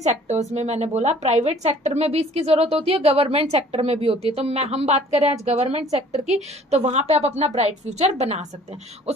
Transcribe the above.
Sectors में मैंने बोला प्राइवेट सेक्टर में भी इसकी जरूरत होती है, गवर्नमेंट सेक्टर में भी होती है। तो हम बात करें आज गवर्नमेंट सेक्टर की, तो वहां पे आप अपना ब्राइट फ्यूचर बना सकते हैं।